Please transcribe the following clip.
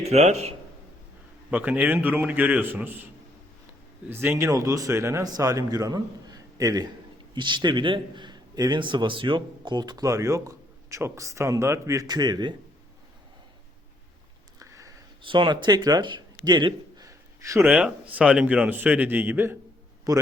Tekrar bakın evin durumunu görüyorsunuz. Zengin olduğu söylenen Salim Güran'ın evi. İçte bile evin sıvası yok, koltuklar yok. Çok standart bir köy evi. Sonra tekrar gelip şuraya Salim Güran'ın söylediği gibi.